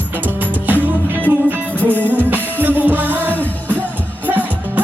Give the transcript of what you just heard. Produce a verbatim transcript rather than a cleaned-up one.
You, number one.